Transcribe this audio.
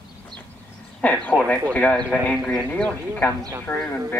And 4 laps to go for Andrea Neal. She comes through and